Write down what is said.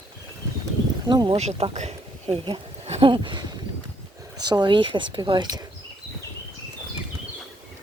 Ну, може, так і є. Солов'їхи співають.